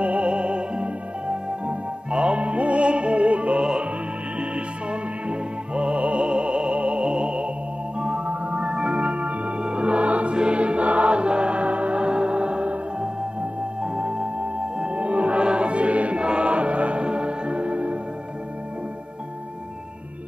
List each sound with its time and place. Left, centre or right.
0.0 s music: right
5.3 s music: right